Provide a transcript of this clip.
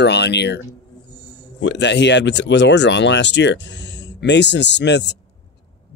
Year that he had with Orgeron last year. Maason Smith.